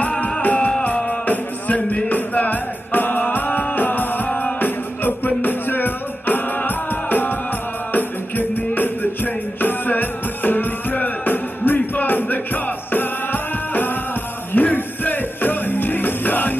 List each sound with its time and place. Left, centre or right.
0.4 s music: left
4.3 s music: left
4.6 s music: left